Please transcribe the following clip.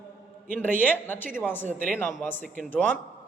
இன்றைய நற்செய்தி வாசகத்திலே நாம் வாசிக்கின்றோம்.